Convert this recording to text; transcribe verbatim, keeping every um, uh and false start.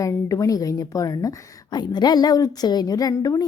രണ്ട് മണി കഴിഞ്ഞപ്പോഴാണ്, വൈകുന്നേരം അല്ല, ഒരു ഉച്ച കഴിഞ്ഞ് ഒരു രണ്ട് മണി.